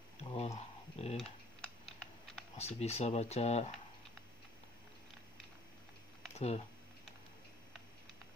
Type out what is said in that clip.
Oh, masih bisa baca. Tuh.